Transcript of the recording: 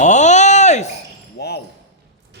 Nice! Wow.